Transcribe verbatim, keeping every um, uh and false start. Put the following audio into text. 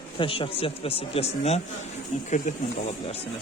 Tək şəxsiyyət vəsiqəsindən kreditlə də ala bilərsiniz.